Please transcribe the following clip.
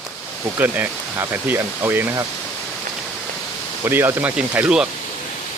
Google หาแผนที่เอาเองนะครับ พอดีเราจะมากินไข่ลวก